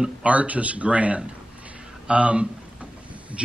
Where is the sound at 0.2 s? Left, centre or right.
Right.